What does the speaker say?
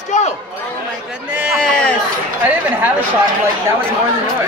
Go! Oh my goodness. I didn't even have a shot. Like, that was more than yours.